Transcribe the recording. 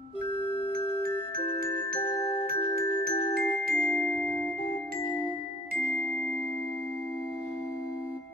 (no speech)